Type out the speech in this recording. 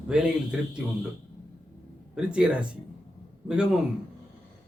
வேலையில் திருப்தி உண்டு. விருச்சிக ராசி மிகவும்